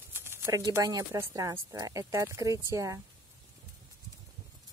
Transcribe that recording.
Прогибание пространства. Это открытие.